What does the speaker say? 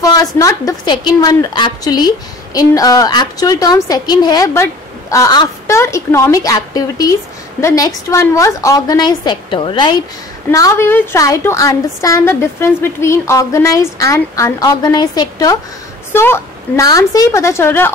First, not the second one actually, in actual terms second है, but after economic activities the next one was organized sector, right? Now we will try to understand the difference between organized and unorganized sector. So नाम से ही पता चल रहा है।